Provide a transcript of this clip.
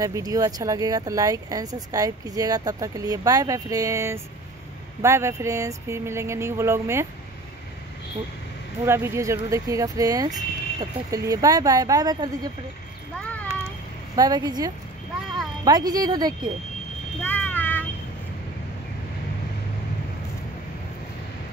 Video अच्छा लगेगा तो like and subscribe कीजिएगा। तब तक के लिए bye bye friends, bye bye friends. फिर मिलेंगे न्यू ब्लॉग में। पूरा वीडियो जरूर देखिएगा फ्रेंड्स। तब तक के लिए bye bye, bye bye कर दीजिए friends, bye bye कीजिए, बाय कीजिए इधर देख के। बाय।